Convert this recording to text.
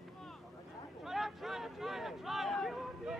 Try.